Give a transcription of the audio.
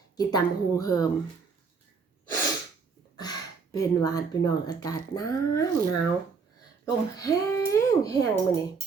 กินตำบักหุ่งเหิม เป็นหวัดพี่น้องอากาศหนาวหนาว ลมแห้งแห้งมื้อนี้